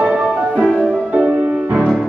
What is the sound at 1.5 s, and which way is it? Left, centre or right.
Music, right.